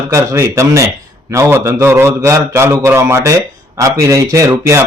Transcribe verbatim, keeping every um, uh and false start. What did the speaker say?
સરકાર શ્રી તમને નવો ધંધો રોજગાર ચાલુ કરવા માટે આપી રહી છે રૂપિયા.